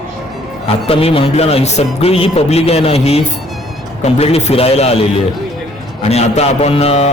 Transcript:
आत्ता मी म्हटलं ना, ही सगळी जी पब्लिक आहे ना, ही कम्प्लिटली फिरायला आलेली आहे. आणि आता आपण